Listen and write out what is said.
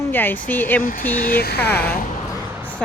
ใหญ่ CMT ค่ะ